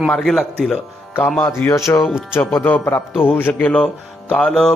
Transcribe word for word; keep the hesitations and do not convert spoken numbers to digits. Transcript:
मार्गी लागतील. कामात यश, उच्च पद प्राप्त होऊ शकेल. काल.